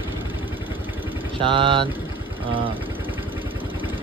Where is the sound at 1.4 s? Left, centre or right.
Centre.